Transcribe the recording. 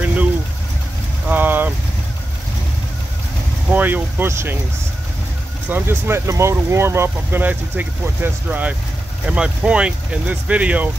New coil bushings. So I'm just letting the motor warm up. I'm going to actually take it for a test drive. And my point in this video